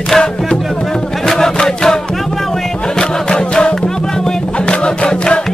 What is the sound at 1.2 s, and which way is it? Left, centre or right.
Music, centre.